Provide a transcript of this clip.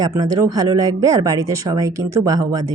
আপনাদেরও ভালো লাগবে আর বাড়িতে সবাই কিন্তু বাহবা দেবে।